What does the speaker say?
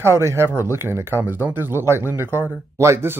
How they have her looking in the comments. Don't this look like Lynda Carter? Like, this